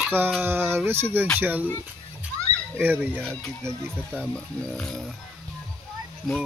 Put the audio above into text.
Ka residential area gid nga di katama nga.